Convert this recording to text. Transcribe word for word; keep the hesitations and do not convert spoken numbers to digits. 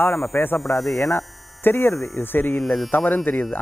நம்ம பேசப்படாது, ஏன்னா தெரியறது இது சரியில்லை, இது தவறுன்னு தெரியுது.